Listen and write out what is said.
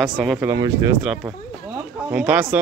Samba, pelo amor de Deus, tropa. Vamos pra samba.